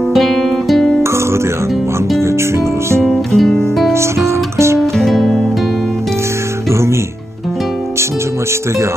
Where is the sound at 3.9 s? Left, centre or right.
Right.